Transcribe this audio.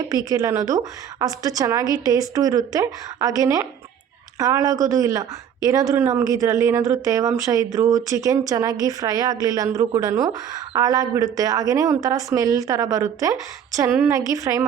ಪಿಕೆಲ್ ಅನ್ನೋದು ಅಷ್ಟು ಚೆನ್ನಾಗಿ ಟೇಸ್ಟು ಇರುತ್ತೆ, ಹಾಗೆಯೇ ಹಾಳಾಗೋದು ಇಲ್ಲ. ಏನಾದರೂ ನಮ್ಗೆ ಇದರಲ್ಲಿ ಏನಾದರೂ ತೇವಾಂಶ ಇದ್ದರೂ, ಚಿಕನ್ ಚೆನ್ನಾಗಿ ಫ್ರೈ ಆಗಲಿಲ್ಲ ಅಂದರೂ ಕೂಡ ಹಾಳಾಗಿಬಿಡುತ್ತೆ. ಹಾಗೆಯೇ ಒಂಥರ ಸ್ಮೆಲ್ ಥರ ಬರುತ್ತೆ. ಚೆನ್ನಾಗಿ ಫ್ರೈ.